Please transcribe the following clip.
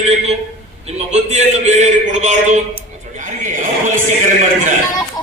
ಬೇಕು. ನಿಮ್ಮ ಬುದ್ಧಿಯನ್ನು ಬೇರೆಯವರಿಗೆ ಕೊಡಬಾರದು. ಯಾರಿಗೆ, ಯಾವ ಪೊಲೀಸ್ಗೆ ಕರೆ ಮಾಡ್ತೀರಾ?